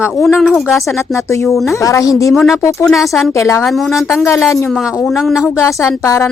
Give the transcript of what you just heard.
Unang nahugasan at natuyo na. Para hindi mo na pupunasan, kailangan mo nang tanggalan yung mga unang nahugasan para